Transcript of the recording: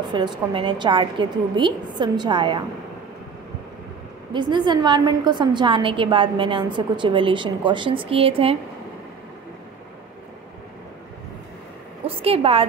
फिर उसको मैंने चार्ट के थ्रू भी समझाया। बिजनेस एनवायरनमेंट को समझाने के बाद मैंने उनसे कुछ इवैल्यूएशन क्वेश्चंस किए थे। उसके बाद।